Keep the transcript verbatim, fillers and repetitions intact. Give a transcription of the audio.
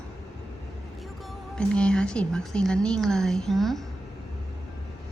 เป็นไงคะฉีดวัคซีนแล้วนิ่งเลยฮะ